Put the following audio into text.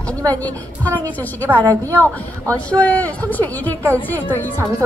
많이 많이 사랑해 주시기 바라고요. 10월 31일까지 또 이 장소.